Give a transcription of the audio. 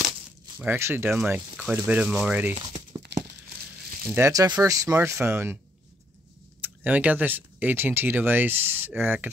We're actually done like quite a bit of them already. And that's our first smartphone. Then we got this AT&T device, or